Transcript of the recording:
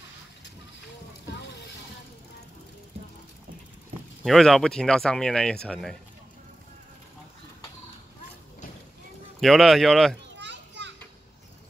你为什么不停到上面那一层呢？有了，有了。